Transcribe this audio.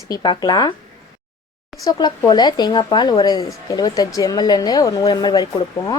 Recipe பார்க்கலாம். 6 o'clock போல் தேங்காய் பால் ஒரு 75 mlலேருந்து ஒரு 100 ml வரைக்கும் கொடுப்போம்.